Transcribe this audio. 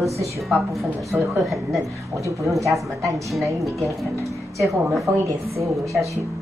都是雪花部分的，所以会很嫩，我就不用加什么蛋清啊、玉米淀粉了。最后我们放一点食用油下去。